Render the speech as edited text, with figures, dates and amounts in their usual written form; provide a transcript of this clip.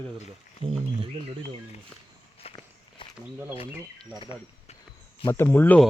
ಅದ್ರದ್ದು. ಎಲ್ಲೆಲ್ಲಿ ನೋಡಿದವು ನೀನು? ನಮ್ದೆಲ್ಲ ಒಂದು ಇಲ್ಲ ಅರ್ಧ ಅಡಿ. ಮತ್ತು ಮುಳ್ಳು.